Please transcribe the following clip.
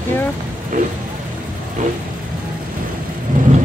Here.